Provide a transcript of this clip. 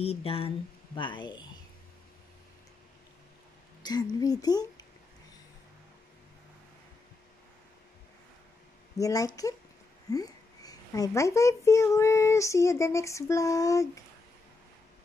Done by. Done reading? You like it? Huh? Bye bye viewers. See you the next vlog.